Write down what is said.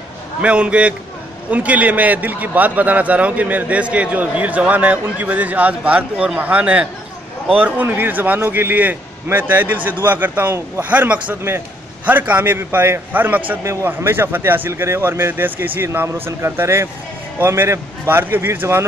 मैं उनके लिए मैं दिल की बात बताना चाह रहा हूँ कि मेरे देश के जो वीर जवान हैं उनकी वजह से आज भारत और महान है और उन वीर जवानों के लिए मैं तहे दिल से दुआ करता हूँ, वो हर मकसद में हर कामयाबी पाए, हर मकसद में वो हमेशा फतेह हासिल करे और मेरे देश के इसी नाम रोशन करता रहे और मेरे भारत के वीर जवानों।